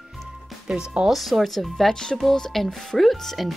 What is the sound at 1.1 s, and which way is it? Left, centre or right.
Speech, centre.